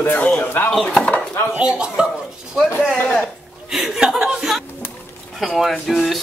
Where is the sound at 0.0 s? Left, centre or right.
Left.